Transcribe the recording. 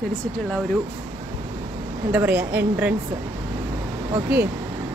അനുസരിച്ചിട്ടുള്ള ഒരു എന്താ പറയുക എൻട്രൻസ്. ഓക്കെ.